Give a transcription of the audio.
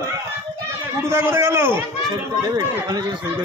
টুটুদা কোথায় গেল?